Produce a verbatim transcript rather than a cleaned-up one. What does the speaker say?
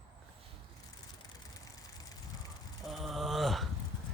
아.